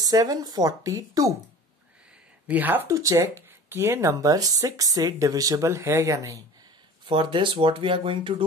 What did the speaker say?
742. We have to check कि ये number 6 से डिविजिबल है या नहीं। For this what we are going to do,